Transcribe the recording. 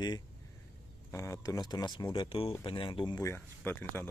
Jadi tunas-tunas muda tuh banyak yang tumbuh ya, seperti ini contoh.